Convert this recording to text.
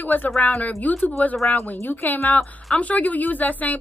Was around, or if YouTube was around when you came out, I'm sure you would use that same